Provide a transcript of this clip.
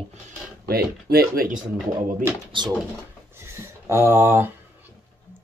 Wait, just let me go up a bit. So.